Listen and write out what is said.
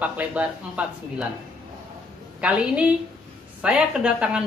Lebar 49. Kali ini saya kedatangan